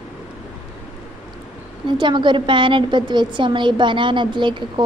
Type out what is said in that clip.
എന്നിട്ട് നമുക്കൊരു പാൻ അടുപ്പത്ത് വെച്ച് നമ്മൾ ഈ ബനാന അതിലേക്ക്.